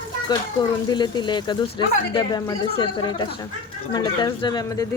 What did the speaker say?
Cut करून दिले तिला एका दुसऱ्या डब्यामध्ये सेपरेट अशा. म्हणलं त्याच डब्यामध्ये.